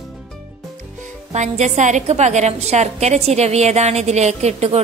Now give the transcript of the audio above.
പഞ്ചസാരക്ക് പകരം ശർക്കര ചിരവിയതാണ് ഇതിലേക്ക് ഇട്ട്.